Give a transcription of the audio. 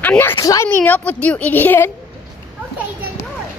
I'm not climbing up with you, idiot. Okay, then no.